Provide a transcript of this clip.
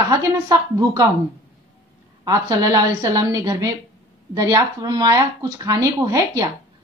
कहा कि मैं सख्त भूखा हूँ। आप सल्लल्लाहु अलैहि वसल्लम ने घर में दरियाफ्त फरमाया, कुछ खाने को है क्या?